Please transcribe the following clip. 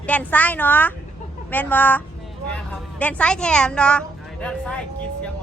แดนซ้ายเนาะแม่นบ่ แดนซ้ายแถมเนาะ ด้านซ้ายกินเสียง